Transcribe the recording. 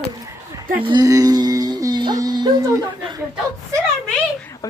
Don't sit on me!